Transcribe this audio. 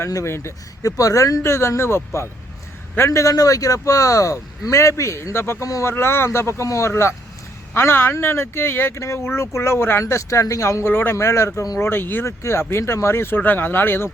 கண்ணு வைன்ட்டு. இப்போ 2 கன்று வைப்பாங்க. 2 கன்று வைக்கிறப்போ மேபி இந்த பக்கமும் வரலாம், அந்த பக்கமும் வரலாம். ஆனால் அண்ணனுக்கு ஏற்கனவே உள்ளுக்குள்ளே ஒரு அண்டர்ஸ்டாண்டிங் அவங்களோட மேலே இருக்கிறவங்களோட இருக்குது அப்படின்ற மாதிரியும் சொல்கிறாங்க. அதனால் எதுவும்.